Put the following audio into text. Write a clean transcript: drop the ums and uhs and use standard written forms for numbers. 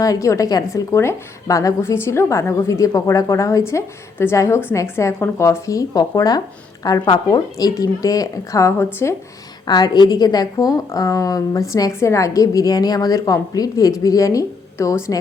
আর কি ওটা ক্যান্সেল করে বাঁধাকপি ছিল, বাঁধাকপি দিয়ে পকোড়া করা হয়েছে। তো যাই হোক, স্ন্যাক্সে এখন কফি, পকোড়া আর পাঁপড় এই তিনটে খাওয়া হচ্ছে। আর এদিকে দেখো স্ন্যাক্সের আগে বিরিয়ানি আমাদের কমপ্লিট, ভেজ বিরিয়ানি। তো।